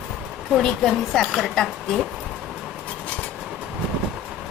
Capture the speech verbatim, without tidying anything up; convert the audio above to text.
थोडी कमी साखर टाकते.